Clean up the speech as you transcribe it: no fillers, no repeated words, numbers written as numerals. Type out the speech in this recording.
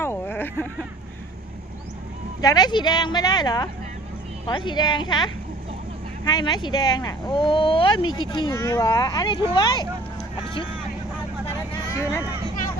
อยากได้สีแดงไม่ได้เหรอ ขอสีแดงชะ ให้ไหมสีแดงน่ะ โอ้ย มีกี่ทีนี่วะ อันนี้ถือไว้ เอาไปซื้อ ซื้อนั่น